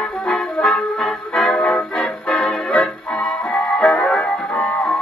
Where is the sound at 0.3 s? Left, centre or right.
Centre.